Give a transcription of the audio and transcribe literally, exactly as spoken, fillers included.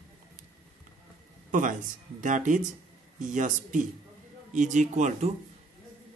Price, that is S P, is equal to.